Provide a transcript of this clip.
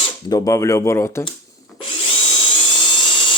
Добавлю обороти.